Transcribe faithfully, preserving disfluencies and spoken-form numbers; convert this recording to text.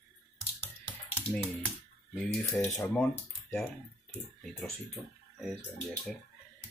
Mi, mi bife de salmón, ya, mi trocito, es, vendría a ser.